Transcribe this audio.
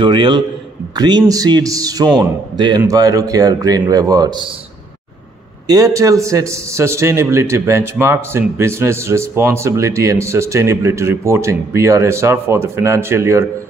Editorial, Green Seeds Sown, the EnviroCare Green Awards. Airtel sets sustainability benchmarks in Business Responsibility and Sustainability Reporting (BRSR) for the financial year